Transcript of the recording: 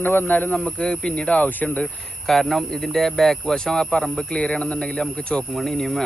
വന്നാലും നമുക്ക് പിന്നീട് ആവശ്യമുണ്ട്. കാരണം ഇതിന്റെ ബാക്ക് വശം ആ പറമ്പ് ക്ലിയർ ചെയ്യണമെന്നുണ്ടെങ്കിൽ നമുക്ക് ചോപ്പ് മണ്ണ് ഇനിയും വേണം.